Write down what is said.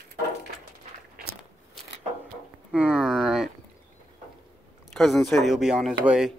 Alright. Cousin said he'll be on his way.